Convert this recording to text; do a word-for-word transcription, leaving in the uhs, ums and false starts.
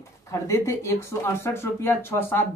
खरीदे थे एक सौ अड़सठ रुपया छह सात।